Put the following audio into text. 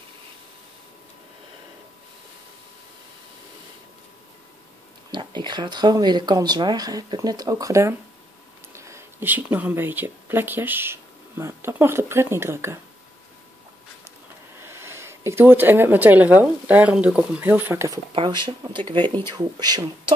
Nou, ik ga het gewoon weer de kans wagen. Heb ik net ook gedaan. Je ziet nog een beetje plekjes, maar dat mag de pret niet drukken. Ik doe het even met mijn telefoon. Daarom doe ik ook hem heel vaak even op pauze, want ik weet niet hoe Chantal.